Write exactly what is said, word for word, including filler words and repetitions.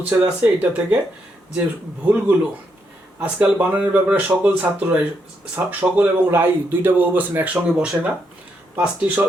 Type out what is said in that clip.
অনুচ্ছেদ আছে, এটা থেকে যে ভুলগুলো আজকাল বানানের ব্যাপারে সকল ছাত্ররাই, সকল এবং রাই দুইটা বহুবচন একসঙ্গে বসে না। পাঁচটি।